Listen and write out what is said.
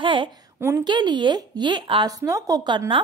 है उनके लिए ये आसनों को करना।